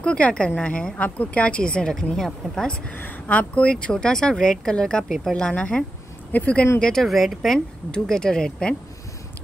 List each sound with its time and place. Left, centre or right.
0.0 s speech: centre
2.9 s speech: left
6.8 s speech: centre
7.5 s speech: centre